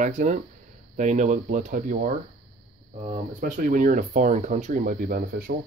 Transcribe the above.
Accident, they know what blood type you are. Especially when you're in a foreign country, it might be beneficial.